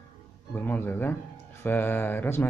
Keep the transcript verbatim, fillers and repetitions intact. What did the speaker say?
بالمنظر ده. فالرسمة.